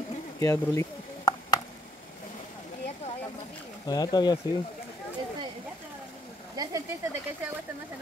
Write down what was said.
¿Qué es, Bruli? Allá todavía sí. Allá todavía sí. ¿Ya sentiste de que ese agua está más helada?